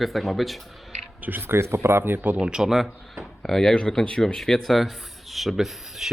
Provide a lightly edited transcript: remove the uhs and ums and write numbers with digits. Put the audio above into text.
Jest tak ma być. Czy wszystko jest poprawnie podłączone. Ja już wykręciłem świecę, żeby się